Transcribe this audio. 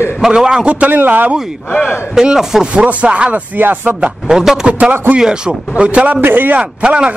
Marka waxaan ku talin lahaa buu yidhi in la furfuro saaxada siyaasadda oo dadku tala ku yeesho oy tala bixiyaan talana.